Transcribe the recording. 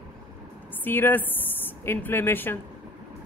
Serous inflammation.